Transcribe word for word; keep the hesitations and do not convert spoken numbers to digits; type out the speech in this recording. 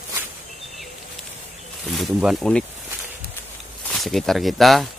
Tumbuh-tumbuhan unik di sekitar kita.